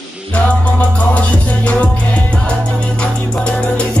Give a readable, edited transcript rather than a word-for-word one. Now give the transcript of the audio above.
Mama called, she said you're okay. I didn't love you, but I really.